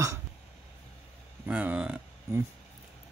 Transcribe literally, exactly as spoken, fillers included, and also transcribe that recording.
Mm.